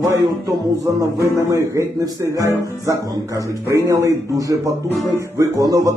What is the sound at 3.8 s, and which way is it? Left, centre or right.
Speech, right.